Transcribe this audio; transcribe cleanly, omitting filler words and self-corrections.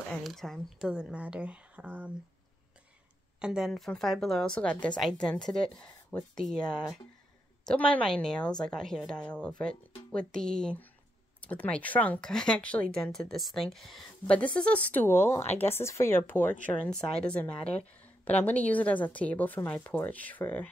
Anytime, doesn't matter. And then from Five Below, I also got this. I dented it with the, don't mind my nails, I got hair dye all over it. With my trunk, I actually dented this thing. But this is a stool. I guess it's for your porch or inside, doesn't matter. But I'm going to use it as a table for my porch for